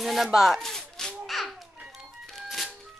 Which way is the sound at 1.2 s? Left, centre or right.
Centre.